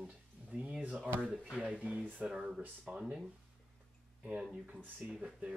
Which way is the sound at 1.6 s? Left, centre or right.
Centre.